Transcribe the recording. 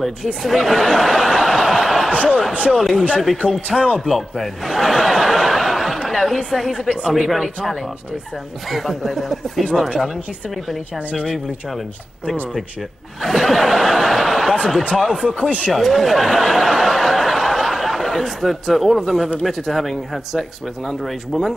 He's cerebrally... Surely he should be called Tower Block then. No, he's a bit cerebrally challenged, is poor Bungalow Bill. He's not challenged. He's cerebrally challenged. Cerebrally challenged. Thick as pig shit. That's a good title for a quiz show. Yeah. It's that all of them have admitted to having had sex with an underage woman.